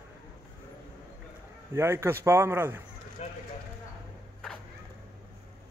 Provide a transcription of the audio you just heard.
Ja i kad spavam radim.